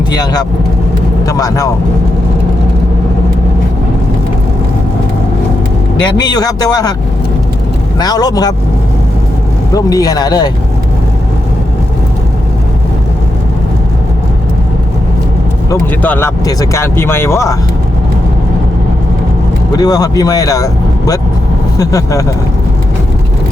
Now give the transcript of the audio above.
เที่ยงครับ ทางบ้านเฮา แดดมีอยู่ครับ แต่ว่าหาก หนาวลมครับ ลมดีขนาดเลย ลมสิต้อนรับเทศกาลปีใหม่บ่ บ่ได้ว่าฮอดปีใหม่แล้วเบิด